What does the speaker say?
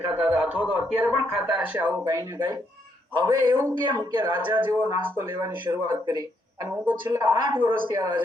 ખાતા હતા અથવા તો અત્યારે પણ ખાતા હશે આવું કઈ ને કઈ. હવે એવું કેમ કે રાજા જેવો નાસ્તો લેવાની શરૂઆત કરી? અને હું તો છેલ્લા 8 વર્ષથી આ રાજા.